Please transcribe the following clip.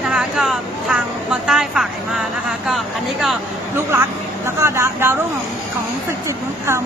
นะคะก็ทางบอลใต้ฝากมานะคะ ก็อันนี้ก็ลูกรักแล้วก็ดาวรุ่งของศึกจิต